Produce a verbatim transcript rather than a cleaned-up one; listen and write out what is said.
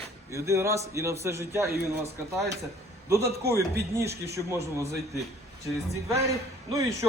І один раз, і на все життя, і він у вас катається. Додаткові підніжки, щоб можна було зайти через ці двері. Ну і що.